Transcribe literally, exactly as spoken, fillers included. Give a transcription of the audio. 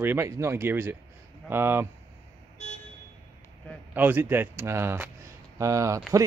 Really, mate, it's not in gear, is it? Um, oh, is it dead? Ah, uh, put it.